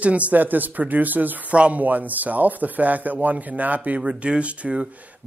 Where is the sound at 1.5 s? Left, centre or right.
Right.